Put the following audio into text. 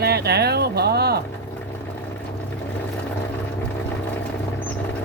แหละแจ๋วพอ